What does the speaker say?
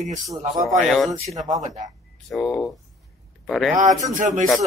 给你试，哪怕 8小时，现在蛮稳的。 So, pa rin. 啊，政策没事。